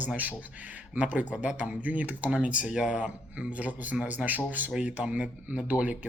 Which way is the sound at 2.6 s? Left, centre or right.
Centre.